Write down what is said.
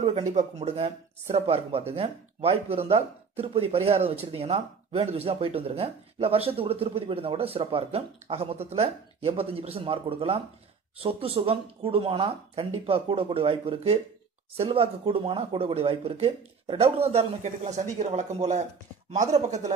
கண்டிப்பாக கும்பிடுங்க, சிறப்பாக இருக்கும் பார்த்துங்க. வாய்ப்பு இருந்தால் திருப்பதி பரிகாரம் வச்சிருந்தீங்கன்னா வேண்டுதல் வச்சு தான் போயிட்டு வந்துருங்க. இல்லை வருஷத்துக்கு கூட திருப்பதி போயிட்டு இருந்தால் கூட சிறப்பாக இருக்கும். ஆக மொத்தத்தில் 85% மார்க் கொடுக்கலாம். சொத்து சுகம் கூடுமானா கண்டிப்பாக கூடக்கூடிய வாய்ப்பு இருக்குது. செல்வாக்கு கூடுமானா கூடக்கூடிய வாய்ப்பு இருக்குது. டவுட் தான் தாராளமாக கேட்டுக்கலாம். சந்திக்கிற வழக்கம் போல மதுரை பக்கத்தில்.